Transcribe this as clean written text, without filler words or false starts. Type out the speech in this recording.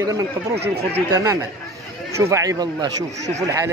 ما نقدروش نخرجوا تماما. شوف عيب الله، شوفوا الحالة.